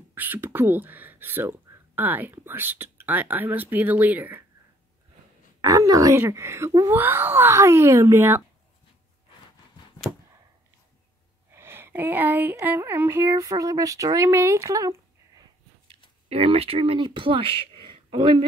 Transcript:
Super cool. So I must be the leader. I'm the leader. Well, I am now. I'm here for the Mystery Mini Club. Your Mystery Mini plush. Only.